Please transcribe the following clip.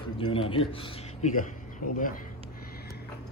We're doing out here. Here you go. Hold that.